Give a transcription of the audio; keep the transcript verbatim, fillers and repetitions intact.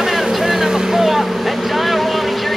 Out of turn number four, and Dale Riley Junior.